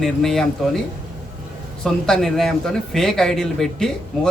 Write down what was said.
సొంత నిర్ణయంతో ఫేక్ ఐడీలు పెట్టి.